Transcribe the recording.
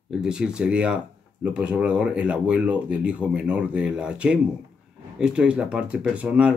Es decir, sería López Obrador el abuelo del hijo menor de la Sheinbaum. Esto es la parte personal.